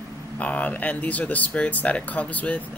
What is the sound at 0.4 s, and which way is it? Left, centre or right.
Speech, centre.